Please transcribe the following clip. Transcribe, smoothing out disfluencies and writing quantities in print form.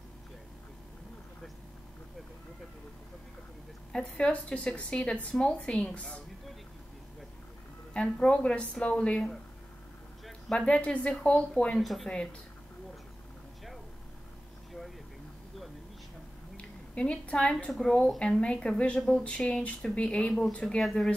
At first you succeed at small things and progress slowly, but that is the whole point of it. You need time to grow and make a visible change to be able to get the